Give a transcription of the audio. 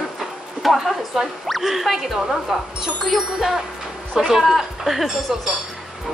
哇，它很酸，酸っぱいけどなんか食欲がこれから、そうそうそう。